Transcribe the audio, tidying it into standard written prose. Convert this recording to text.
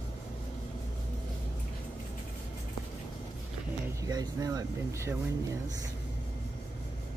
Okay, as you guys know, I've been showing this.